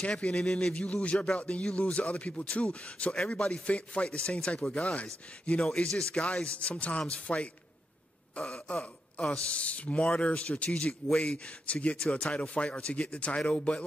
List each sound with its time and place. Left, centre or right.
0.1 s speech: centre
2.0 s speech: left
5.6 s speech: centre